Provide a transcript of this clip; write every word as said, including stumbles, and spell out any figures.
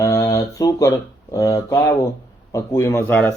Е, Цукор, е, каву пакуємо зараз.